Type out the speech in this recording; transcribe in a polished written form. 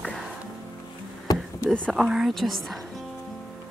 These are just